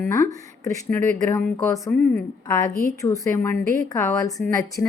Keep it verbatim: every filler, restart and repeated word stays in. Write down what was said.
కృష్ణుడి విగ్రహం కోసం ఆగి చూసామండి. కావాల్సిన నచ్చిన.